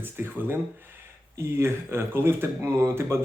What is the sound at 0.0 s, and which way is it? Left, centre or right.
Speech, right.